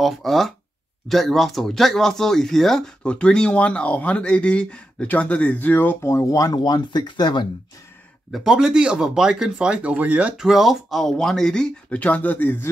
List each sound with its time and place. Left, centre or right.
0.0 s speech: centre; by 5.9 s left
6.0 s speech: left
6.6 s speech: left
8.5 s speech: centre; by 12.6 s left